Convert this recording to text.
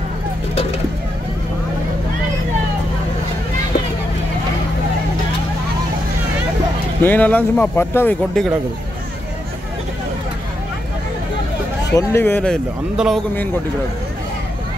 மீனெல்லாம் சும்மா பட்டவை கொட்டி கிடக்குது, சொல்லி வேலை இல்லை, அந்த அளவுக்கு மீன் கொட்டி கிடக்குது.